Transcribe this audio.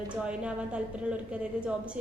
Join ആവാൻ താല്പര്യമുള്ളവർക്ക്, അതായത് ജോബ്.